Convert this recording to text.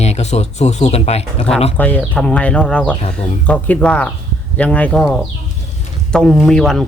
ไงก็สู้สู้สู้กันไปนะพ่อเนาะ ครับก็ทำไงเนาะเราก็ ครับผม ก็คิดว่ายังไงก็ต้องมีวัน